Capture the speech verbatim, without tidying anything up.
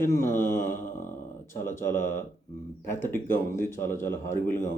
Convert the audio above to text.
చాలా చాలా ప్యాథటిక్గా ఉంది, చాలా చాలా హారిబుల్గా.